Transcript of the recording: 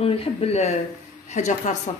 نحب الحاجة قارصه.